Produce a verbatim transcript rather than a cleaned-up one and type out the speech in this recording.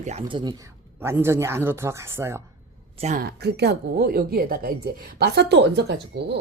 완전히 완전히 안으로 들어갔어요. 자, 그렇게 하고 여기에다가 이제 마사토 얹어가지고.